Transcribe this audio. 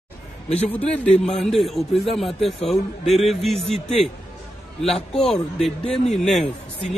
Mais je voudrais demander au président Martin Fayulu de revisiter l'accord de 2009 signé.